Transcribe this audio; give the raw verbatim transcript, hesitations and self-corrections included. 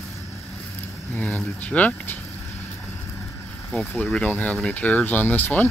And eject. Hopefully we don't have any tears on this one.